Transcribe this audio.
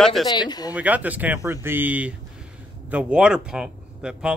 When we got this camper, the water pump that